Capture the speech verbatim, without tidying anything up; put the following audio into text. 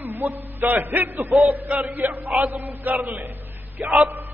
मुत्तहिद होकर ये अज़्म कर लें कि अब।